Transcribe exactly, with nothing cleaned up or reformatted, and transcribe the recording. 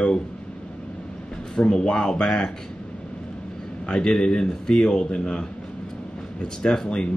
From a while back, I did it in the field, and uh, it's definitely